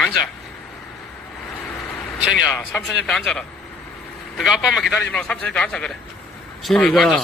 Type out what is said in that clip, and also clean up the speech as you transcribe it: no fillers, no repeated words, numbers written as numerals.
앉아. 제니야, 삼촌 옆에 앉아라. 너가 아빠만 기다리지 말고 삼촌 옆에 앉아 그래. 제니가.